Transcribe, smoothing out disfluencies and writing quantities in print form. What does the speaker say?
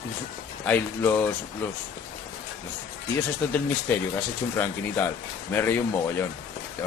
Ay, los tíos estos del misterio, que has hecho un ranking y tal. Me he reído un mogollón.